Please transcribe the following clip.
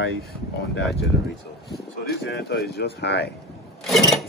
Under generator. So this generator is just high.